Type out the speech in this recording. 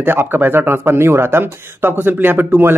थे, आपका पैसा ट्रांसफर नहीं हो रहा था, तो आपको सिंपली यहाँ पे टू मोबाइल।